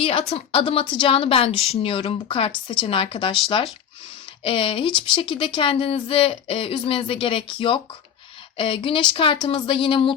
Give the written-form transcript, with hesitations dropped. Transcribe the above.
Bir adım atacağını ben düşünüyorum bu kartı seçen arkadaşlar. Hiçbir şekilde kendinizi üzmenize gerek yok. Güneş kartımızda yine mutlu.